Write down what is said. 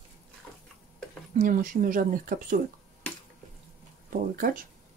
Nie musimy żadnych kapsułek połykać.